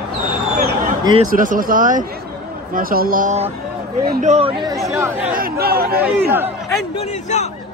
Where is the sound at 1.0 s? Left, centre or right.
Centre.